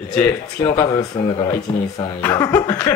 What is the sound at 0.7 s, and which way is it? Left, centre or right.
Speech, centre.